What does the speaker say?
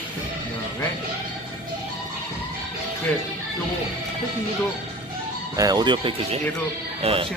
그다음에 네, 요거 패키지도 네, 오디오 패키지. 얘도 네.